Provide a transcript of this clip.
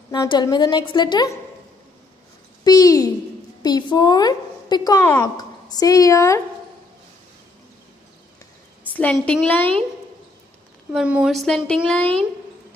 Now tell me the next letter. P. P for peacock. See here. Slanting line. One more slanting line.